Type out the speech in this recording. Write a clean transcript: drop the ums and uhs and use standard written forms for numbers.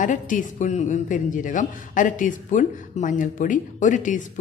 അര ടീസ്പൂൺ പെരുംജീരകം, അര ടീസ്പൂൺ മഞ്ഞൾപ്പൊടി, 1 ടീസ്പൂൺ.